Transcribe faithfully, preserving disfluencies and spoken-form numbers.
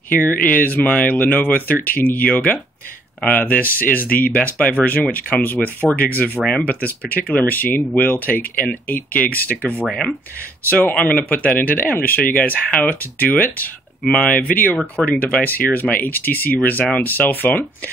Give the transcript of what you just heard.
Here is my Lenovo thirteen Yoga. Uh, this is the Best Buy version, which comes with four gigs of RAM, but this particular machine will take an eight gig stick of RAM. So I'm gonna put that in today. I'm gonna show you guys how to do it. My video recording device here is my H T C Rezound cell phone.